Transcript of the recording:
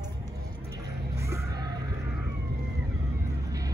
(no speech)